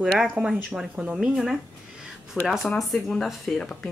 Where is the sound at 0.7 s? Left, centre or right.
Centre.